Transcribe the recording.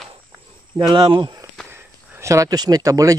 Dalam 100 meter boleh.